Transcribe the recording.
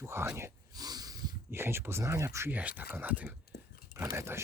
Słuchanie. I chęć poznania, przyjaźń taka na tym planeta.